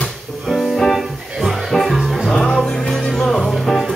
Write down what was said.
Are we really more?